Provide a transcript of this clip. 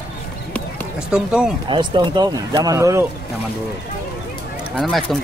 Es tungtung. Es tungtung zaman dulu. Zaman dulu. Anu mah es.